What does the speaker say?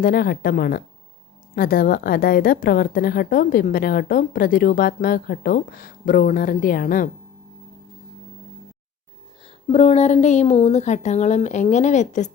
ഘട്ടമാണ്. അതായത് പ്രവർത്തന ഘട്ടവും ബിംബന ഘട്ടവും പ്രതിരൂപാത്മക ഘട്ടവും ബ്രൂണറിന്റെയാണ്. ബ്രൂണറിന്റെ ഈ മൂന്ന് ഘട്ടങ്ങളും എങ്ങനെ വ്യത്യസ്ത